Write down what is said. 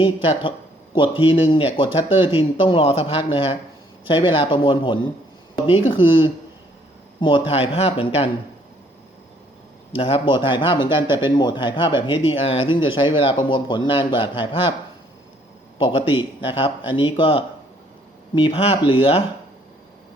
จะ กดทีนึงเนี่ยกดชัตเตอร์ทีต้องรอสักพักนะฮะใช้เวลาประมวลผลโหมดนี้ก็คือ โหมดถ่ายภาพเหมือนกัน นะครับโหมดถ่ายภาพเหมือนกันแต่เป็นโหมดถ่ายภาพแบบ HDR ซึ่งจะใช้เวลาประมวลผลนานกว่าถ่ายภาพ ปกตินะครับ อันนี้ก็ มีภาพเหลือ